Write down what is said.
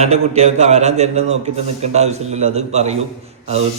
എന്റെ കുട്ടികൾക്ക് ആരാ തരേണ്ടത് നോക്കിയിട്ട് നിൽക്കേണ്ട ആവശ്യമില്ലല്ലോ, അത് പറയും. അത്.